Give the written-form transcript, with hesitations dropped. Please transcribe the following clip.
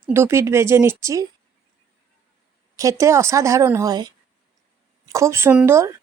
দু পিঠ ভেজে নিচ্ছি। খেতে অসাধারণ হয়, খুব সুন্দর।